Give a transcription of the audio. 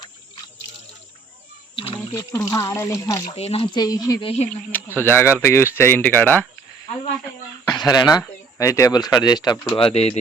నేనైతే ఎప్పుడు వాడలేదంటే నా చెయ్యి మీద అయిందనుకో. సో జాగ్రత్తగా యూస్ చేయి ఇంటికాడ, సరేనా? వెజిటేబుల్స్ కట్ చేసేటప్పుడు అది ఇది.